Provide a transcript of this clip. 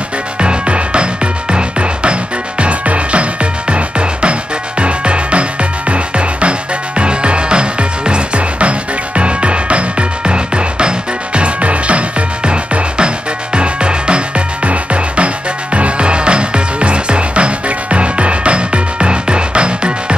Küss meinen Stiefel. Ja, so ist das gut. Küss meinen Stiefel. Ja, so ist das gut.